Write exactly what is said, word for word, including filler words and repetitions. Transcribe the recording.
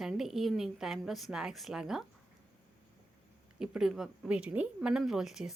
అండి ఈవినింగ్ టైంలో స్నాక్స్ లాగా. ఇప్పుడు వీటిని మనం రోల్ చేసి.